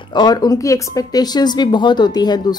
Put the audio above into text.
और उनकी एक्सपेक्टेशंस भी बहुत होती हैं।